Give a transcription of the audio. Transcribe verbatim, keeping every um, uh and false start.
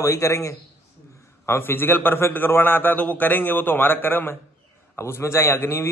वही करेंगे। हम फिजिकल परफेक्ट करवाना आता है तो वो करेंगे, वो तो हमारा कर्म है। अब उसमें चाहे अग्निवीर।